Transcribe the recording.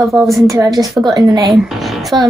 Evolves into. I've just forgotten the name. It's one of